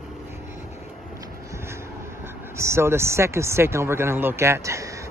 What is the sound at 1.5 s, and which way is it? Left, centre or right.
Speech, centre.